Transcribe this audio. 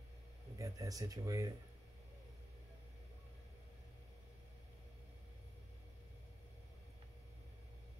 We got that situated.